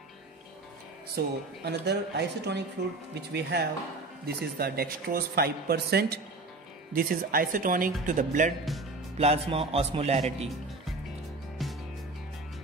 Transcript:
So another isotonic fluid which we have, this is the dextrose 5%. This is isotonic to the blood plasma osmolarity.